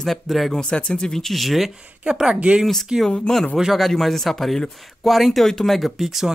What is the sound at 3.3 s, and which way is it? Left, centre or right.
Speech, left.